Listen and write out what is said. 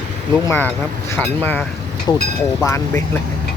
ลูกหมากครับ ขันมาตูดโผบานเบเลย